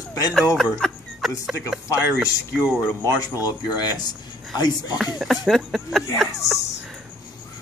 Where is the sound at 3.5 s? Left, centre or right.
Left.